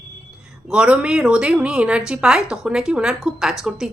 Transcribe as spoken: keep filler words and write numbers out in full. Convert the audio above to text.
গরমে রোদে উনি এনার্জি পায়, তখন নাকি ওনার খুব কাজ করতে।